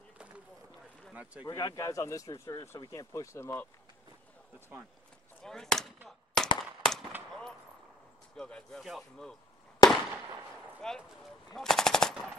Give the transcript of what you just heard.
Not taking We got guys on this roof, sir, so we can't push them up. That's fine. Let's go, guys. We gotta fucking move. Got it.